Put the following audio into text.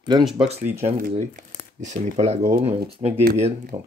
Lunchbox Legion, désolé. Et ce n'est pas la gold, mais un petit McDavid. Donc